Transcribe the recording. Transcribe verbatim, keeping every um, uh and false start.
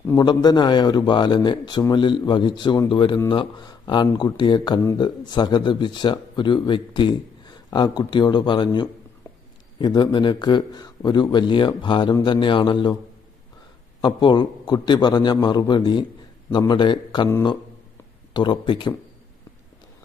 മുടന്തനായ ഒരു ബാലനെ ചുമലിൽ വഹിച്ചുകൊണ്ടുവരുന്ന ആൺകുട്ടിയെ കണ്ട് സഹതപിച്ച ഒരു വ്യക്തി ആ കുട്ടിയോട് പറഞ്ഞു, ഇത് നിനക്ക് ഒരു വലിയ ഭാരം തന്നെയാണല്ലോ. അപ്പോൾ കുട്ടി പറഞ്ഞ മറുപടി നമ്മുടെ കണ്ണ് തുറപ്പിക്കും.